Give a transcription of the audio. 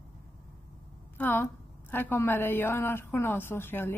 Ja, här kommer det. Jag är nationalsocialist.